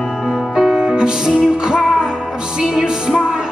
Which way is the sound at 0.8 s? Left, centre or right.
Right.